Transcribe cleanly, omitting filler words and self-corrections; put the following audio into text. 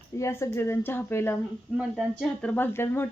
या सगळेजण चहा प्यायला म्हणतात, चहा तर भलत्याच मोठ्या.